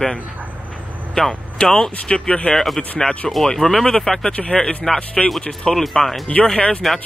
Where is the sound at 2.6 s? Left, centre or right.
Centre.